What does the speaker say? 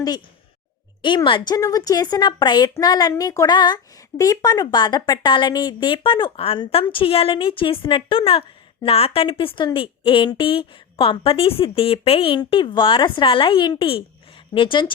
ఈ మధ్య నువ్వు చేసిన ప్రయత్నాలన్నీ కూడా దీపాను బాధ పెట్టాలని, దీపాను అంతం చేయాలని చేసినట్టు నాకనిపిస్తుంది. ఏంటి కొంపదీసి దీపే ఇంటి వారసురాలా ఏంటి? నిజం.